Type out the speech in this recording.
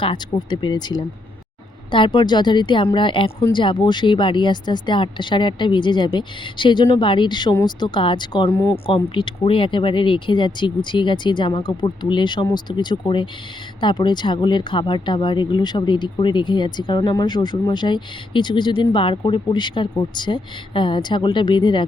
কাজ করতে পেরেছিলাম। তারপর যথারীতি আমরা এখন যাব সেই বাড়ি, আস্তে আস্তে 8টা 8:30 বেজে যাবে। সেই জন্য বাড়ির সমস্ত কাজকর্ম কমপ্লিট করে একেবারে রেখে যাচ্ছি, গুছিয়ে গাছিয়ে জামা কাপড় তুলে সমস্ত কিছু করে, তারপরে ছাগলের খাবার টাবার এগুলো সব রেডি করে রেখে যাচ্ছি। কারণ আমার শ্বশুরমশাই কিছু কিছু দিন বার করে পরিষ্কার করছে, ছাগলটা বেঁধে।